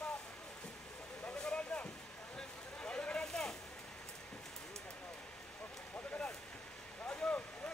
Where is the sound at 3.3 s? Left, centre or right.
Centre.